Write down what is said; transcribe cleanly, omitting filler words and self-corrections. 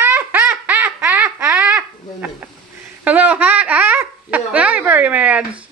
A little hot, huh? Yeah, Now you're very mad.